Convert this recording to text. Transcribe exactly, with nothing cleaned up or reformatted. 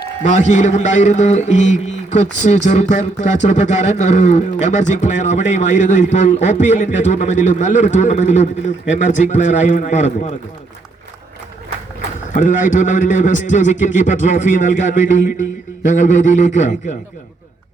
മാഹിയിലും ഉണ്ടായിരുന്നു ഈ കൊച്ചു ചെറുപ്പ ചെറുപ്പക്കാരൻ ഒരു എമർജിംഗ് പ്ലെയർ അവിടെയുമായിരുന്നു. ഇപ്പോൾ ഒ പി എല്ലിന്റെ ടൂർണമെന്റിലും നല്ലൊരു ടൂർണമെന്റിലും എമർജിംഗ് പ്ലെയർ ആയി മാറുന്നു. അടുത്തതായി ടൂർണമെന്റിന്റെ best wicket keeper trophy നൽകാൻ വേണ്ടി ഞങ്ങൾ വേദിയിലേക്ക്.